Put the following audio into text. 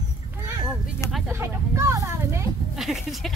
Ồ, tôi nhớ cái hais rau koj lawm ne.